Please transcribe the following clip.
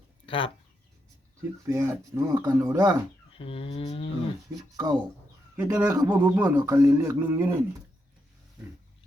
ครับ 18เนาะกันเอาเด้อ อืม 19เฮ็ดจังได๋ก็บ่หลุดมือดอกคันเล่นเลขหนึ่งอยู่ในนี่